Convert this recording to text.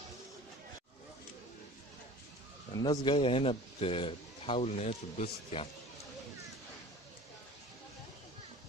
الناس جاية هنا بتحاول إن هي تتبسط يعني.